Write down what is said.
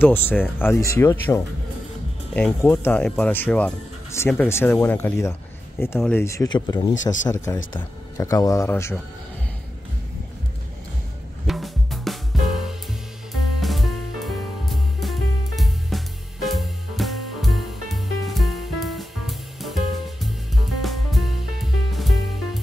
12 a 18 en cuota es para llevar, siempre que sea de buena calidad. Esta vale 18, pero ni se acerca a esta que acabo de agarrar yo.